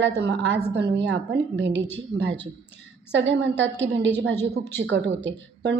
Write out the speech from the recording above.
चला तर मग आज बनवूया आपण भेंडीची भाजी. सगळे म्हणतात की भेंडीची भाजी खूप चिकट होते, पण.